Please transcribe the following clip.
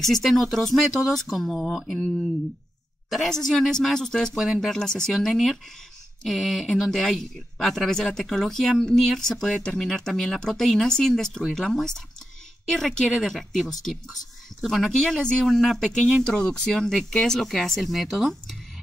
Existen otros métodos, como en 3 sesiones más ustedes pueden ver la sesión de NIR, en donde hay, a través de la tecnología NIR se puede determinar también la proteína sin destruir la muestra y requiere de reactivos químicos. Entonces, bueno, aquí ya les di una pequeña introducción de qué es lo que hace el método.